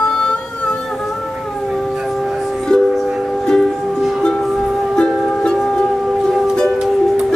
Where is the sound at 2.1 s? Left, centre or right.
Centre.